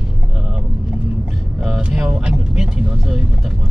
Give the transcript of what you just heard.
Theo anh được biết thì nó rơi vào tầm khoảng.